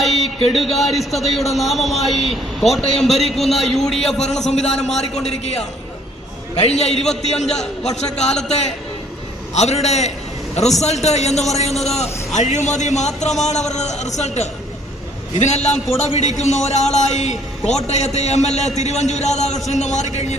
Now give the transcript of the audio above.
കെടുകാര്യസ്ഥതയുടെ നാമമായി കോട്ടയം ഭരിക്കുന്ന UDF ഭരണ സംവിധാനം മാറിക്കൊണ്ടിരിക്കുകയാണ്. കഴിഞ്ഞ 25 വർഷക്കാലത്തെ അവരുടെ റിസൾട്ട് എന്ന് പറയുന്നത് അഴിമതി മാത്രമാണ് അവരുടെ റിസൾട്ട്. ഇതിനെല്ലാം കുടപിടിക്കുന്ന ഒരാളായി കോട്ടയത്തെ MLA Thiruvanchoor Radhakrishnan എന്ന് മാറിക്കഴിഞ്ഞിരിക്കുന്നു.